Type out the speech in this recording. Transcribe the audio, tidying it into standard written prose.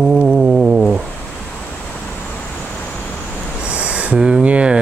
お、すげえ。